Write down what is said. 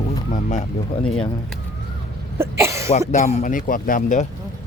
อุ้ย มาๆ อยู่ อันนี้หยัง กวักดำ อันนี้กวักดำเด้อ